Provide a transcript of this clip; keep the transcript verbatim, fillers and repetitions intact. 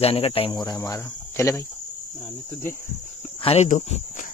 जाने का टाइम हो रहा है हमारा। चले भाई, आने तो दे। आने दो।